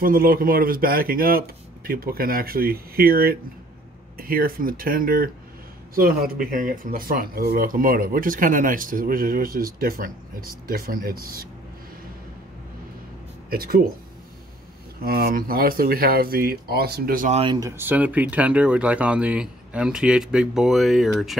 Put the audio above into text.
When the locomotive is backing up, people can actually hear it, hear from the tender, so they don't have to be hearing it from the front of the locomotive, which is kind of nice, which is different. It's different. It's cool. Obviously, we have the awesome designed centipede tender, which like on the MTH Big Boy or